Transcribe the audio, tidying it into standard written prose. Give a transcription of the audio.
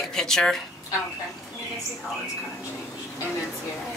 Picture. Oh, okay. You can see how it's kind of changed. And it's, yeah.